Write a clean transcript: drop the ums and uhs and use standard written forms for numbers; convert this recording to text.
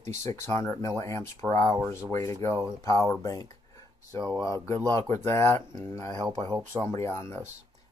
5600 milliamps per hour is the way to go, the power bank. So good luck with that, and I hope somebody on this.